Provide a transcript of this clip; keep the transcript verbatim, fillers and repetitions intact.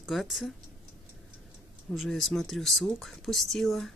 Уже я смотрю, сок пустила.